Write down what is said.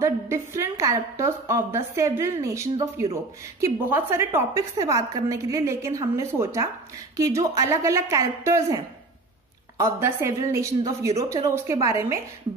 The different characters of the several nations of Europe, कि बहुत सारे टॉपिक्स से बात करने के लिए, लेकिन हमने सोचा कि जो अलग अलग कैरेक्टर्स हैं of the several nations of Europe, चलो उसके बारे में।